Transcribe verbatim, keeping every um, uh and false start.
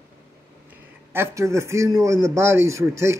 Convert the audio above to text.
After the funeral and the bodies were taken